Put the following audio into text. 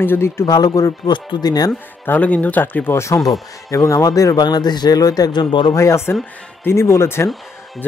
যদি একটু ভালো করে প্রস্তুতি নেন তাহলে কিন্তু চাকরি পাওয়া সম্ভব। এবং আমাদের বাংলাদেশ রেলওয়েতে একজন বড় ভাই আছেন, তিনি বলেছেন যে